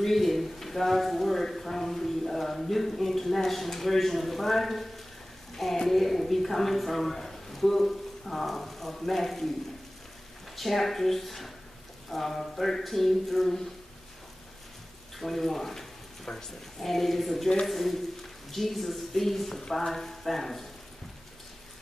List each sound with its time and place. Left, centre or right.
0.0 s a sound: centre
5.9 s a woman's voice: centre
10.5 s speech: centre
15.1 s speech: centre
16.3 s speech: centre
16.8 s speech: centre